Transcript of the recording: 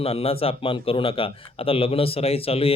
अन्नाचा अपमान करू नका. आता लग्न सराई चालू आहे.